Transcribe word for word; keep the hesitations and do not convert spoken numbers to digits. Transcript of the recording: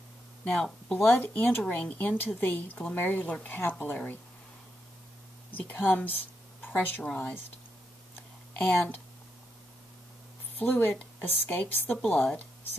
Now, blood entering into the glomerular capillary becomes pressurized, and fluid escapes the blood.